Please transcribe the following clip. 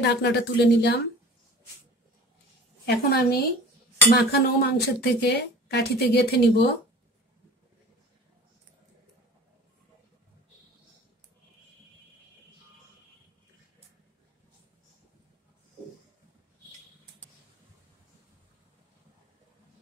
ঢাকনাটা তুলে নিলাম। এখন আমি মাখানো মাংসের থেকে কাঠিতে গেঁথে নিব।